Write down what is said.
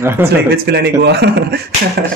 It's like BITS Pilani Goa.